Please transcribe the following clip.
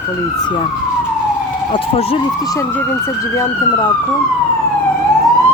Policja. Otworzyli w 1909 roku.